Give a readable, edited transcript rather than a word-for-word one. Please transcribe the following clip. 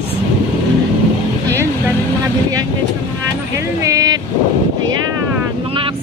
Ayan, daming mga bilihan guys ng mga ano, helmet. Ayan, mga.